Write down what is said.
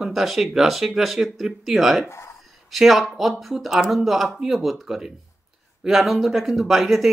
তার সেই গ্রাসে গ্রাসে তৃপ্তি হয়, সে অদ্ভুত আনন্দ আপনিও বোধ করেন। ওই আনন্দটা কিন্তু বাইরে থেকে।